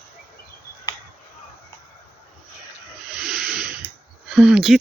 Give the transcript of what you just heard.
Діти.